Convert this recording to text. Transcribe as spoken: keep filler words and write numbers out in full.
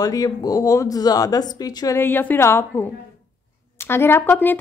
ये बहुत ज़्यादा स्पिरिचुअल है या फिर आप हो। अगर आपको अपने।